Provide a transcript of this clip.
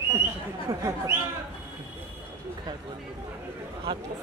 काय बोललो? हात.